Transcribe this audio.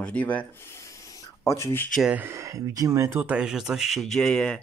Możliwe. Oczywiście widzimy tutaj, że coś się dzieje.